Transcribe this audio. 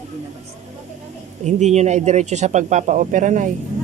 Hindi na basta. Hindi nyo na idiretso sa pagpapa-opera, Nay.